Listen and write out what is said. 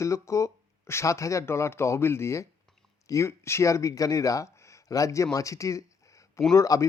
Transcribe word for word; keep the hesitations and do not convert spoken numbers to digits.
লক্ষ সাত হাজার ডলার তহবিল দিয়ে ইউসিআর বিজ্ঞানীরা রাজ্যে মাছিটির পুনরাবির্ভাব।